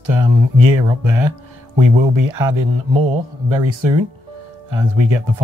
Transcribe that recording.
Year up there. We will be adding more very soon as we get the